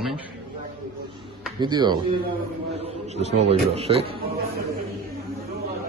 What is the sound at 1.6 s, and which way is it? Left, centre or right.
Speech, centre.